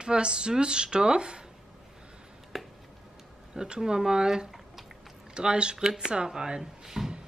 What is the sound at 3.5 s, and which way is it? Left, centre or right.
Speech, centre.